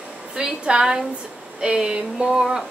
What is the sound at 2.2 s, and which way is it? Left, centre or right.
Speech, centre.